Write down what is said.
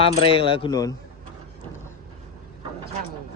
ความแรงเหรอคุณหนุน ช่าง